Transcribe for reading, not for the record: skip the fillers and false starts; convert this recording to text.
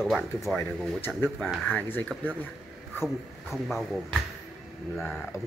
Các bạn cái vòi này gồm có chặn nước và hai cái dây cấp nước nhé, không bao gồm là ống.